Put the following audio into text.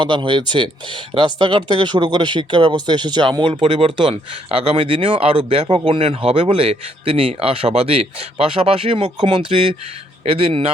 সমাধান হয়েছে। রাস্তাঘাট থেকে শুরু করে শিক্ষা ব্যবস্থা এসেছে আমূল পরিবর্তন। আগামী দিনেও আরও ব্যাপক উন্নয়ন হবে বলে তিনি আশাবাদী। পাশাপাশি মুখ্যমন্ত্রী এদিন।